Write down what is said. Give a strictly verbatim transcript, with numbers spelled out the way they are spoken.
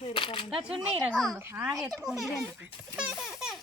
చున్నీ రగుండు ఆగెత్తుకుంది.